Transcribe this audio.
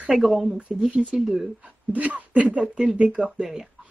Très grand, donc c'est difficile d'adapter le décor derrière.